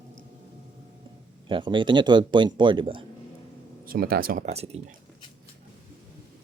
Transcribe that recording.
Kaya kung makita nyo, 12.4, di ba? So mataas yung capacity niya.